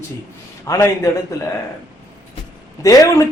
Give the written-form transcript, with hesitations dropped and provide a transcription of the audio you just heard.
ஆனா இந்த இடத்துல தேவனுக்கு.